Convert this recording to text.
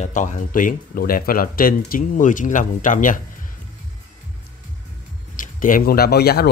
Toàn hàng tuyển, độ đẹp phải là trên 90-95% nha. Thì em cũng đã báo giá rồi.